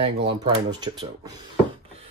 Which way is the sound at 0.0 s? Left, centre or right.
Centre.